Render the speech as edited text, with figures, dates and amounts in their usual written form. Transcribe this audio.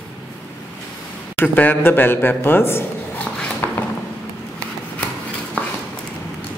Prepare the bell peppers.